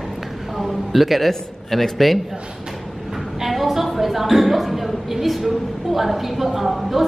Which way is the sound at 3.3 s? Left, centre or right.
Centre.